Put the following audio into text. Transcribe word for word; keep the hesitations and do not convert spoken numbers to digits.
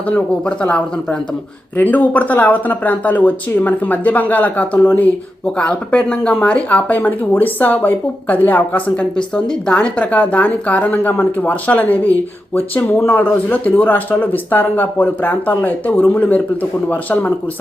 ఒక ఉపరితల ఆవర్తన ప్రాంతము. రెండు ఉపరితల ఆవర్తన ప్రాంతాలు వచ్చి మనకి మధ్య బంగాళాఖాతంలోని ఒక అల్పపీడనంగా మారి ఆపై మనకి ఒడిస్సా వైపు కదిలే అవకాశం కనిపిస్తుంది. దాని ప్రకా దాని కారణంగా మనకి వర్షాలు అనేవి వచ్చే మూడు నాలుగు రోజుల్లో తెలుగు రాష్ట్రాల్లో విస్తారంగా పలు ప్రాంతాల్లో అయితే ఉరుములు మెరుపులతో కొన్ని వర్షాలు మనకు.